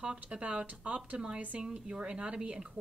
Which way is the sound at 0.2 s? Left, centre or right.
Right.